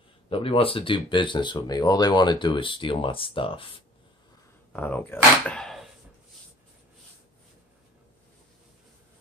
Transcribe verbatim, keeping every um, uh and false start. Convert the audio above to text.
Nobody wants to do business with me. All they want to do is steal my stuff. I don't get it.